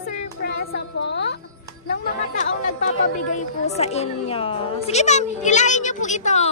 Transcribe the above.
Sorpresa po ng mga taong nagpapabigay po sa inyo. Sige ma'am, hilahin niyo po ito.